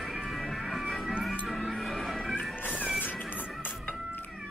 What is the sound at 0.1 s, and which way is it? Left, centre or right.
Music, centre.